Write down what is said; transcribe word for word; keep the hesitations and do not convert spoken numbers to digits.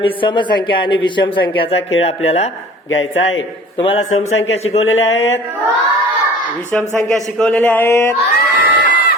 समसंख्या आणि विषम संख्याचा खेळ आपल्याला घ्यायचा आहे. तुम्हाला समसंख्या शिकवलेल्या आहेत, विषम संख्या शिकवलेल्या आहेत.